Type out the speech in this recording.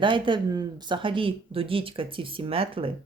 Дайте взагалі до дідька ці всі метли.